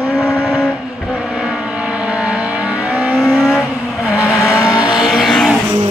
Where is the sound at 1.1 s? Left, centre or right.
Centre.